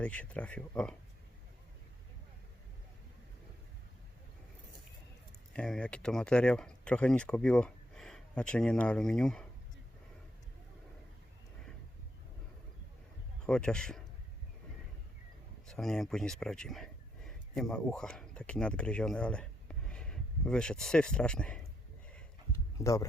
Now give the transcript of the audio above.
Się trafił. O. Nie wiem, jaki to materiał. Trochę nisko biło, raczej nie na aluminium. Chociaż sam nie wiem, później sprawdzimy. Nie ma ucha, taki nadgryziony, ale wyszedł syf straszny. Dobra.